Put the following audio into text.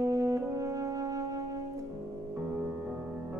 (no speech)